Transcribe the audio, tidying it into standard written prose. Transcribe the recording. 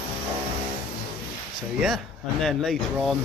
So yeah, and then later on